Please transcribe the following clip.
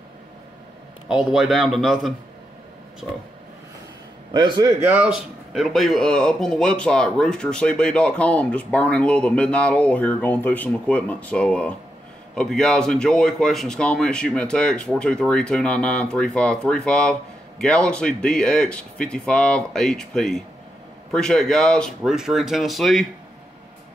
All the way down to nothing. So that's it, guys. It'll be up on the website, roostercb.com. Just burning a little of the midnight oil here, going through some equipment. So hope you guys enjoy. Questions, comments, shoot me a text, 423-299-3535. Galaxy DX55 HP. Appreciate it, guys. Rooster in Tennessee.